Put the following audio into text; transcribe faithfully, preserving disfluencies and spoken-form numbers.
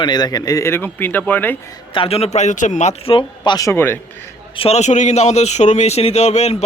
নেই, দেখেন এরকম প্রিন্টটা পড়ে নেই, তার জন্য প্রাইস হচ্ছে মাত্র পাঁচশো করে। সরাসরি কিন্তু আমাদের শোরুমে এসে নিতে পারবেন।